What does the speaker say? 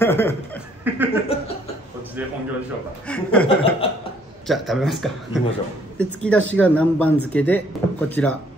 こっちで本業にしようか。じゃあ食べますか。行きましょう。で、突き出しが南蛮漬けで、こちら。